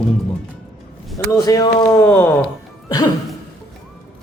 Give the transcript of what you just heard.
오는구만. 일로 오세요.